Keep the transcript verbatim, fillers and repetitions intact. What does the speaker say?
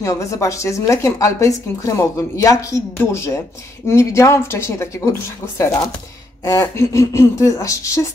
Zobaczcie, z mlekiem alpejskim kremowym. Jaki duży. Nie widziałam wcześniej takiego dużego sera. E, to jest aż trzysta.